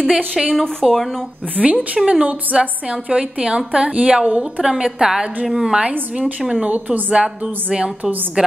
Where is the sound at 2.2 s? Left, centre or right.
Right.